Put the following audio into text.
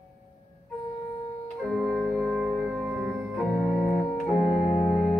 (no speech)